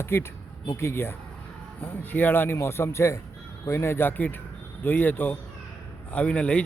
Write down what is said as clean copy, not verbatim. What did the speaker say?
જાકીટ મૂકી ગયા. શિયાળાની મોસમ છે, કોઈને જાકીટ જોઈએ તો આવીને લઈ.